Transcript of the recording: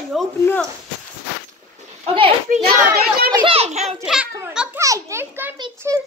Open up. Okay, now there's gonna be two counters. Come on. Okay, there's gonna be two.